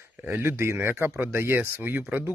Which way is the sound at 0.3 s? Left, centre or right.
Right.